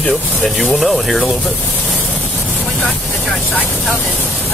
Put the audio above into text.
Do, and you will know it here in a little bit. We talked to the judge, so I can tell this.